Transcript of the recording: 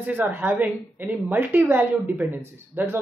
Are having any multi-valued dependencies. That's